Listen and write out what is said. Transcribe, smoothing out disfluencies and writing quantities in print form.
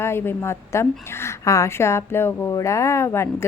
ఇవి మొత్తం ఆ షాప్లో కూడా 1.